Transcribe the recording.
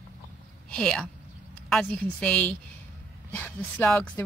Here, as you can see, the slugs, the